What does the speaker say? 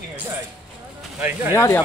你要两。